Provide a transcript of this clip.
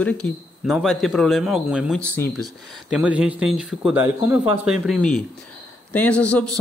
Aqui. Não vai ter problema algum, é muito simples. Tem muita gente que tem dificuldade. Como eu faço para imprimir? Tem essas opções.